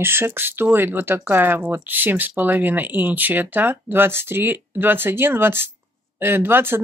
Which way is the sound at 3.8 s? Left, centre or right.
Right.